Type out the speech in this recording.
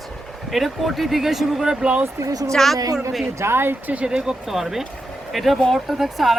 এটা কোটি থেকে শুরু করে ব্লাউজ থেকে শুরু করে যা করবে। লেহেঙ্গা থেকে যা ইচ্ছে সেটাই করতে পারবে। এটা বহরটা থাকছে।